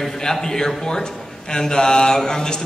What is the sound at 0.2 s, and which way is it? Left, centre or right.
A man's voice, centre.